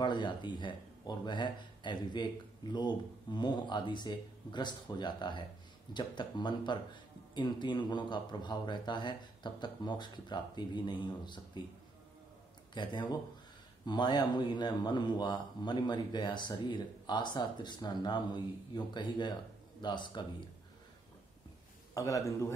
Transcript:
बढ़ जाती है और वह अविवेक, लोभ, मोह आदि से ग्रस्त हो जाता है। जब तक मन पर इन तीन गुणों का प्रभाव रहता है तब तक मोक्ष की प्राप्ति भी नहीं हो सकती। कहते हैं वो, माया मुई न मन मुआ, मरि मरि गया शरीर, आशा तृष्णा ना मुई, यूं कही गया दास कबीर। अगला बिंदु है।